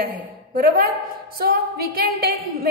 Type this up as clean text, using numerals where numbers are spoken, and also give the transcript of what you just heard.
आहे, बरोबर? So we can take.